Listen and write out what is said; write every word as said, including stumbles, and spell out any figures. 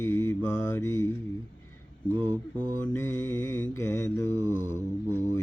বাড়ি গোপনে গেল।